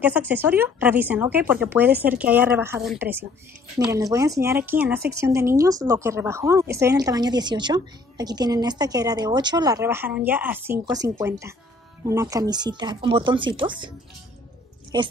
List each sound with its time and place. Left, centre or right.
0.3 s a woman's voice: centre
14.9 s a woman's voice: centre